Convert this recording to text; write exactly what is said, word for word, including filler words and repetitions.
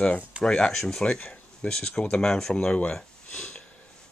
A great action flick. This is called The Man From Nowhere.